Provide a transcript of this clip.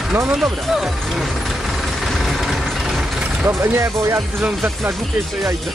No dobra. Dobra, nie, bo ja widzę, że on zaczyna głupieć, to ja idę.